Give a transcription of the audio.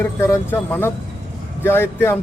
करांच्या मनात जे आहेत ते.